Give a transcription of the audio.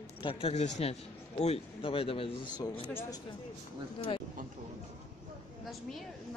Так, как заснять? Ой, давай, давай, засовывай. Что? Давай. Вон то, вон то. Нажми.